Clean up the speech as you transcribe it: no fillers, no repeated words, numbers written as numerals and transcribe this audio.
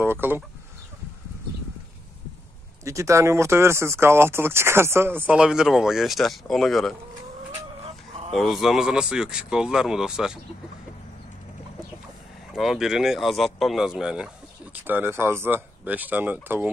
Bakalım. İki tane yumurta verirseniz kahvaltılık çıkarsa salabilirim ama gençler, ona göre. Horozlarımız nasıl yakışıklı oldular mı dostlar? Ama birini azaltmam lazım yani. İki tane fazla, 5 tane tavuğum.